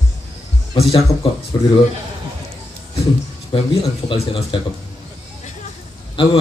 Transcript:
Masih cakep kok, seperti dulu. Siapa yang bilang vokalis Enough cakep? Apa?